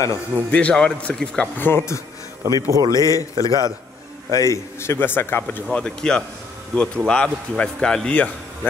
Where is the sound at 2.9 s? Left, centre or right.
Left.